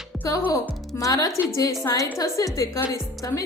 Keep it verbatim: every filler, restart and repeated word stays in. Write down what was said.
કહો, મારાથી જે સહાય થશે તે કરીશ. તમે.